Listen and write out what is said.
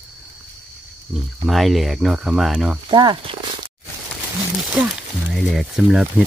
นี่ไม้แหลกเนาะ ขมาเนาะ จ้า จ้า ไม้แหลกสำหรับเห็ด